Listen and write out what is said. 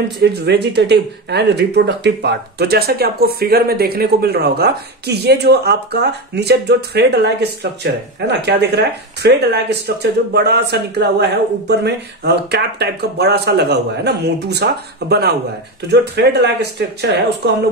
Its vegetative and reproductive part. तो जैसा कि आपको फिगर में देखने को मिल रहा होगा कि ये जो आपका नीचे जो thread like structure है, है ना, क्या दिख रहा है, thread like structure जो बड़ा सा निकला हुआ है, ऊपर में कैप टाइप का बड़ा सा लगा हुआ है ना, मोटू सा बना हुआ है। तो जो thread like structure है उसको हम लोग